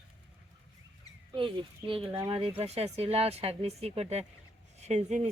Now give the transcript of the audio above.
এই যে এগুলো আমার এই পাশে আছে লাল শাক নিচ্ছি, কটা সেঞ্চি।